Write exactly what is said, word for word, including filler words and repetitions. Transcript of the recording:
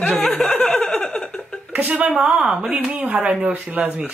Because she's my mom. What do you mean, how do I know if she loves me?